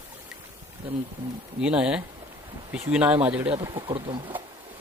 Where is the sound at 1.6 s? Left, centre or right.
Centre.